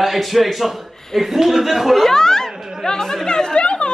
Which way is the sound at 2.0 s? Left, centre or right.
Centre.